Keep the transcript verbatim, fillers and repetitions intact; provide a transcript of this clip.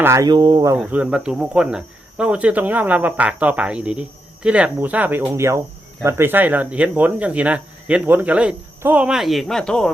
หลายอยู่ว่าเพื่อนวัตถุมงคลน่ะว่าซื่อต้องยอมรับว่าปากต่อปากอีหลีดิที่แรกบูชาไปองค์เดียวบัดไปใส่แล้วเห็นผลจังซี่นะเห็นผลก็เลยโทรมาอีกมาโทร